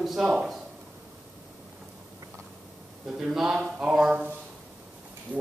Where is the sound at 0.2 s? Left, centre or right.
Centre.